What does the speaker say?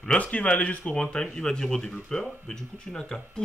Lorsqu'il va aller jusqu'au runtime, il va dire au développeur, mais du coup, tu n'as qu'à